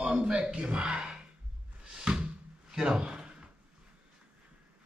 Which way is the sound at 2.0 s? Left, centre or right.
Right.